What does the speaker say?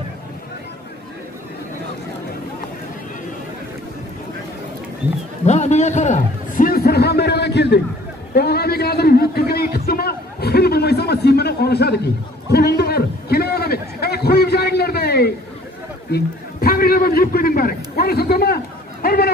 Mana menga qara, sen Surxondaryodan kelding. Og'abek hozir o'tkazgan yiqitdimi? Fil bo'lmaysan, sen meni olishadi keyin. Qo'lingni ur. Kela Og'abek. Ey, qo'yib jaringlarda. Tabriklab ham yeb qo'yding bari. Olasanmi? Ur.